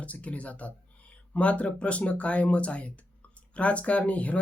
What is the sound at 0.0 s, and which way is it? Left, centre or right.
Speech, left.